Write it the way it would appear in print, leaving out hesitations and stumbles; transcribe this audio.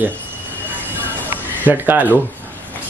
लटका लो।